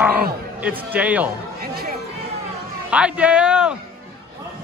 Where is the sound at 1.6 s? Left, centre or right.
Right.